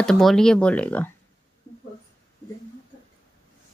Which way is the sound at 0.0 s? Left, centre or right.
Centre.